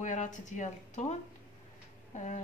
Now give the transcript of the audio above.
كويرات ديال الطون.